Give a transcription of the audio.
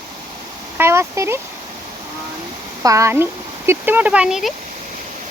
काय वाजते रे? पाणी. किती मोठं पाणी रे.